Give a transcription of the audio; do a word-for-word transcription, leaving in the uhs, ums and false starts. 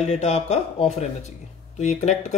Data आपका of रहना चाहिए। तो ये कनेक्ट।